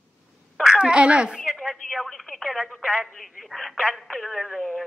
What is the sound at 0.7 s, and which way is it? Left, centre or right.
Speech, right.